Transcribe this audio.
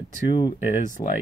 Two is